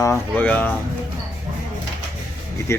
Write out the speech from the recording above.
बघा इथे.